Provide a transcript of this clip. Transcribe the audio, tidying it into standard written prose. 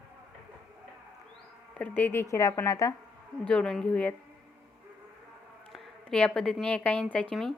तर ते देखील आपण आता जोडून घेऊयात. तर या पद्धतीने 1 इंचाची मी.